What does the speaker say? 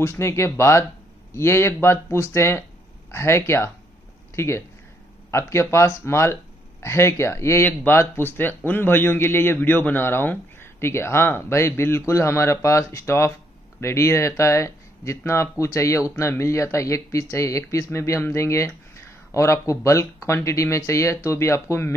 पूछने के बाद ये एक बात पूछते हैं, है क्या, ठीक है, आपके पास माल है क्या, ये एक बात पूछते हैं। उन भाइयों के लिए ये वीडियो बना रहा हूँ, ठीक है। हाँ भाई बिल्कुल हमारे पास स्टॉक रेडी रहता है, जितना आपको चाहिए उतना मिल जाता है। एक पीस चाहिए एक पीस में भी हम देंगे, और आपको बल्क क्वांटिटी में चाहिए तो भी आपको।